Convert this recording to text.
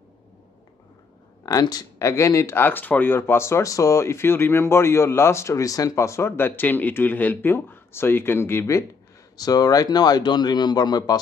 And again it asked for your password. So if you remember your last recent password, that time it will help you, so you can give it. So right now I don't remember my password.